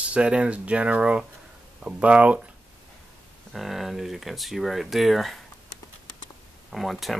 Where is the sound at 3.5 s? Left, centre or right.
Centre.